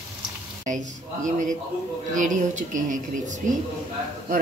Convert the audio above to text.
Guys ये मेरे ready हो चुके हैं क्रिस्पी। और।